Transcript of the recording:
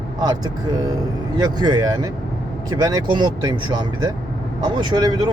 Artık yakıyor yani. Ki ben Eco moddayım şu an bir de. Ama şöyle bir durum.